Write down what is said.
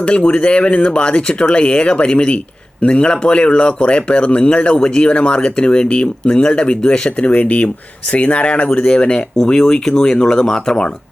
ഗുരുദേവൻ ഇന്ന് ബാധിച്ചിട്ടുള്ള ഏക പരിമിതി നിങ്ങളെപ്പോലെയുള്ള കുറേ പേർ നിങ്ങളുടെ ഉപജീവന മാർഗത്തിന് വേണ്ടിയും നിങ്ങളുടെ വിദ്വേഷത്തിന് വേണ്ടിയും ശ്രീനാരായണ ഗുരുദേവനെ ഉപയോഗിക്കുന്നു എന്നുള്ളത് മാത്രമാണ്.